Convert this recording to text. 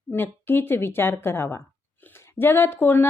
नक्कीच विचार करावा. जगात कोणा.